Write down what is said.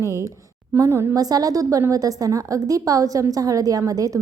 येईल. म्हणून मसाला दूध बनवत असताना अगदी पाव चमचा हळद यामध्ये.